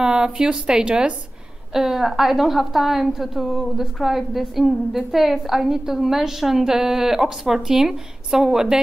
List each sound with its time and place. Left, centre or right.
0.0 s a woman's voice: centre